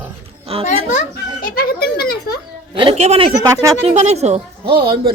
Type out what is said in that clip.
আচ্ছা। এই পাখা তুমি বানাইছো? এটা কে বানাইছে পাখা? তুমি বানাইছো? হ্যাঁ, আমি।